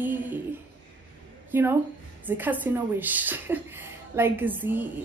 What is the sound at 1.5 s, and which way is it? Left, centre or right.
A woman's voice, centre.